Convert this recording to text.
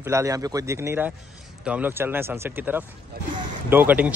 फिलहाल यहाँ पे कोई दिख नहीं रहा है, तो हम लोग चल रहे हैं सनसेट की तरफ। दो कटिंग।